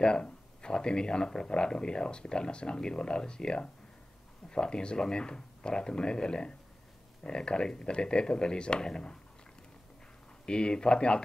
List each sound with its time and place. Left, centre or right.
0.0 s speech: centre
10.4 s speech: centre